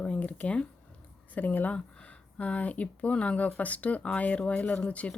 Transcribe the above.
வாங்கியிருக்கேன். சரிங்களா? இப்போது நாங்கள் ஃபஸ்ட்டு 1000 ரூபாயிலிருந்து சீட்டு.